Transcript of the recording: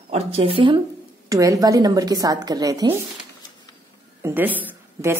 और जैसे हम 12 वाले नंबर के साथ कर रहे थे, दिस.